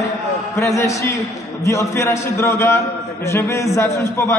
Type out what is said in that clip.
Prezesi, otwiera się droga, żeby zacząć poważnie.